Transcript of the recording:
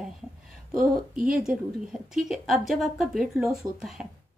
हैं, तो ये ज़रूरी है, ठीक है। अब जब आपका वेट लॉस होता है।